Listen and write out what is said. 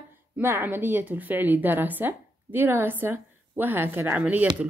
مع عملية الفعل درس دراسة، وهكذا عملية.